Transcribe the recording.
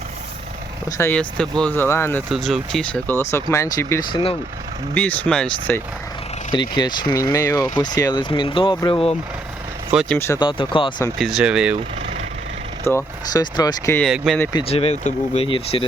Ще є стебло зелене, тут жовтіше, колосок менший, більший, ну, більш-менш цей рік ячмінь. Ми його посіяли з міндобривом, потім ще тато касом підживив. То щось трошки є. Якби не підживив, то був би гірший.